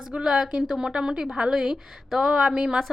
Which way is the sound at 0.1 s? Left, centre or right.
Centre.